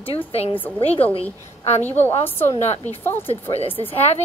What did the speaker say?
Do things legally, you will also not be faulted for this.